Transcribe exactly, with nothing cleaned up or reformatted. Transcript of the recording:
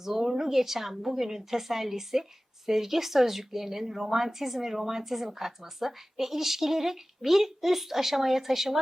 Zorlu geçen bugünün tesellisi sevgi sözcüklerinin romantizme romantizm katması ve ilişkileri bir üst aşamaya taşımak.